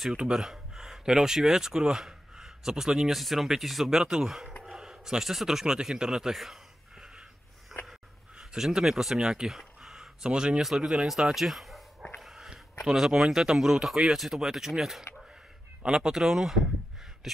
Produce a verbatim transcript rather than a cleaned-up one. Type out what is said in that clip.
Youtuber. To je další věc, kurva. Za poslední měsíc jenom pět tisíc odběratelů. Snažte se trošku na těch internetech. Sežeňte mi prosím nějaký. Samozřejmě sledujte na Instači. To nezapomeňte, tam budou takové věci, to budete čumět. A na Patreonu, když